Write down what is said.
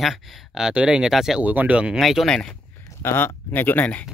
Ha. Tới đây người ta sẽ ủi con đường ngay chỗ này này. Đó, ngay chỗ này này.